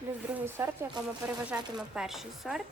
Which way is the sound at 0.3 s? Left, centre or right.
Centre.